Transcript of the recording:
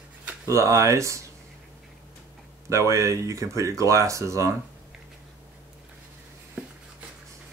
For the eyes. That way you can put your glasses on.